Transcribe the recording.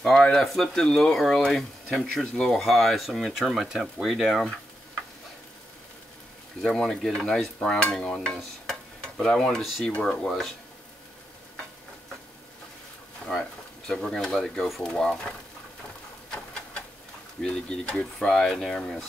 All right, I flipped it a little early. Temperature's a little high, so I'm going to turn my temp way down because I want to get a nice browning on this. But I wanted to see where it was. All right, so we're going to let it go for a while. Really get a good fry in there. I'm going to